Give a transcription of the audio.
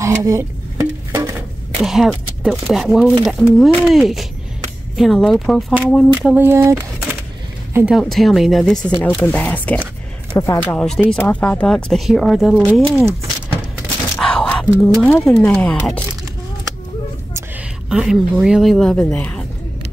Have it. They have that woven, that look, in a low profile one with a lid. And don't tell me, no, this is an open basket for $5. These are $5, but here are the lids. Oh, I'm loving that. I am really loving that.